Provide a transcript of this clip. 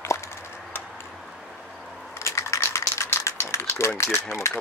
I'll just go ahead and give him a couple.